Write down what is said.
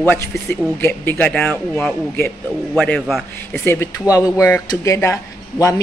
Watch fi see who get bigger than who or who get whatever. You see, every two a wi work together, what